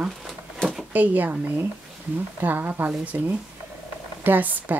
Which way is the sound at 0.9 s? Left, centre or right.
Right.